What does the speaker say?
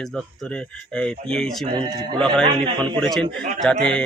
দপ্তরে পিএইচই মন্ত্রী কোলাখালায় উনি ফোন করেছেন যাতে।